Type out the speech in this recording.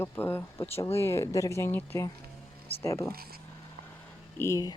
Почали дерев'яніти стебла. І